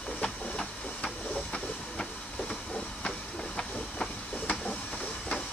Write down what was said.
(no speech)